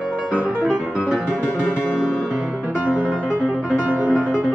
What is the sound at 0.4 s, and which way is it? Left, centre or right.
Music, centre.